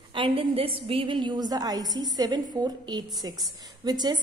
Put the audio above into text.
And in this we will use the IC 7486, which is